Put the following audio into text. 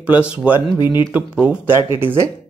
Plus 1, we need to prove that it is a